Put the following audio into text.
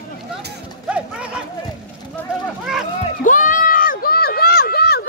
Goal, goal, goal, goal,